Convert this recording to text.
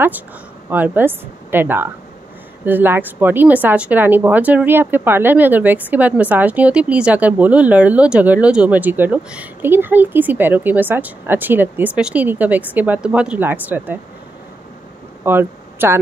और बस टडा, relax body. Massage करानी बहुत ज़रूरी है आपके पार्लर में। अगर वैक्स के बाद मसाज नहीं होती प्लीज़ जाकर बोलो, लड़ लो, झगड़ लो, जो मर्जी कर लो, लेकिन हल्की सी पैरों की मसाज अच्छी लगती है, स्पेशली रिका वैक्स के बाद तो बहुत रिलैक्स रहता है। और।